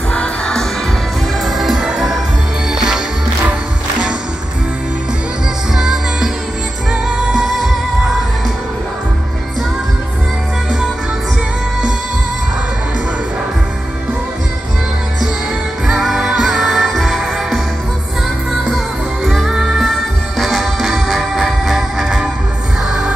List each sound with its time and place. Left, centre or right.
0.1 s music: left
1.4 s music: centre
5.8 s music: centre
7.4 s music: centre
15.9 s music: centre
19.8 s music: centre